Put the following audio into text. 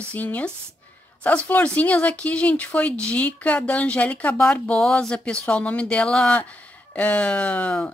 Essas florzinhas aqui, gente, foi dica da Angélica Barbosa, pessoal. O nome dela.